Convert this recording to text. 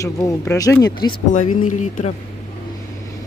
Живого брожения 3,5 литра.